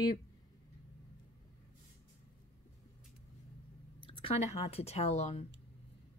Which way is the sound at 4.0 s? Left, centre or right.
Centre.